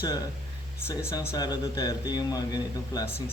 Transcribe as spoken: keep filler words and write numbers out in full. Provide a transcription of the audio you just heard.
Sa, sa isang Sara Duterte yung mga ganitong klaseng.